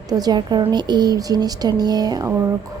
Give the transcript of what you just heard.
তো যার কারণে এই জিনিসটা নিয়ে ওর